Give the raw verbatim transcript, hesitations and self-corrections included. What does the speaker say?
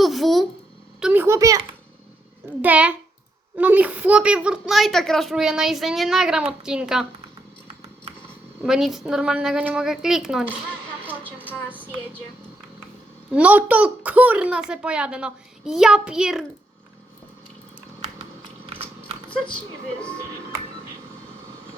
W, to mi chłopie D. No mi chłopie Fortnite'a crashuje, no i se nie nagram odcinka. Bo nic normalnego nie mogę kliknąć. Uwaga, pociąg na nas jedzie. No to kurna se pojadę, no. Ja pier... Co ci niby jest?